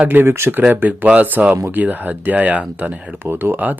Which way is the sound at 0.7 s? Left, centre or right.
Right.